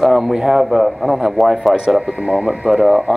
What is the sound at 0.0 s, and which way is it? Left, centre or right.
A man's voice, centre.